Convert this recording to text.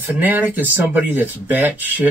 Fanatic is somebody that's batshit.